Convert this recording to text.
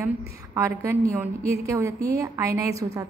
Argon, neon, ये क्या हो जाती है, आयनाइज हो जाती।